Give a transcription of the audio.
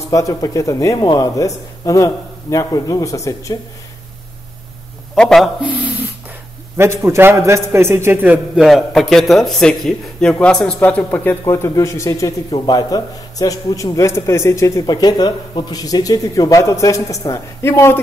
Изпратил пакета не е моя адрес, а на някое друго съседче. Опа! Вече получаваме 254 пакета всеки и ако аз съм изпратил пакет, който е бил 64 килобайта, сега ще получим 254 пакета от по 64 килобайта от срещната страна. И мога.